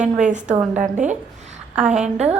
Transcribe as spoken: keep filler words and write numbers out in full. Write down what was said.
వేస్తూ ఉండండి. అండ్.